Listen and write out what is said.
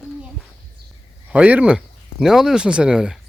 Hayır mı? Ne alıyorsun sen öyle?